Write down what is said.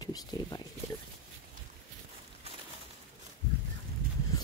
To stay by here.